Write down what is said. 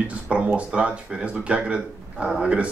Vídeos para mostrar a diferença do que é a agressão.